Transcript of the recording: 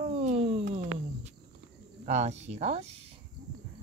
ゴシゴシ。